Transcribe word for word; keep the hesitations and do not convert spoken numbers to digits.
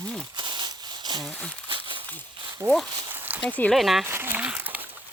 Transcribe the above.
ม ไหน โอ้ จังสี่เลยนะ